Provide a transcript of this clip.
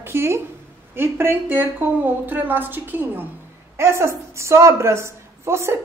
Aqui e prender com outro elastiquinho. Essas sobras você